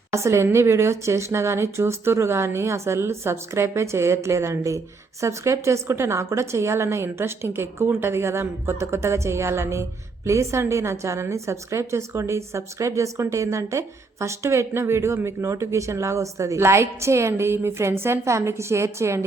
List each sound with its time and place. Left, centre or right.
0.1 s a woman's voice: right